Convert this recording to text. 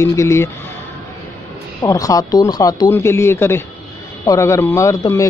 के लिए और ख़ातून ख़ातून के लिए करे। और अगर मर्द में।